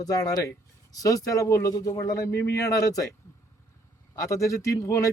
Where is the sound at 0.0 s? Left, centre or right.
Left.